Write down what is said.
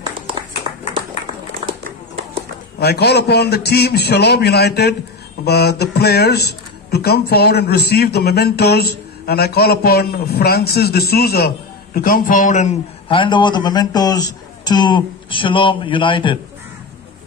I call upon the team Shalom United, the players, to come forward and receive the mementos, and I call upon Francis D'Souza to come forward and hand over the mementos to Shalom United.